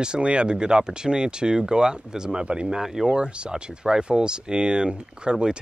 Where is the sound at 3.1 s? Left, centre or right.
Right.